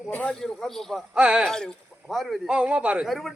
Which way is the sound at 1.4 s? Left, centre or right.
Centre.